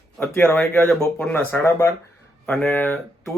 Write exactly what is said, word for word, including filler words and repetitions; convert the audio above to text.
અત્યારે વાગ્યા છે બપોરના સાડા બાર અને તું.